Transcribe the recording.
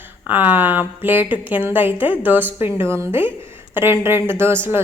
ఆ ప్లేటు కింద అయితే దోసపిండి ఉంది. రెండు రెండు దోశలు.